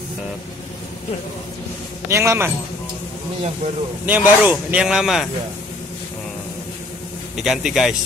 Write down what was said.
Ini yang lama. Ini yang baru. Ini yang baru, ini yang lama. Iya. Diganti guys.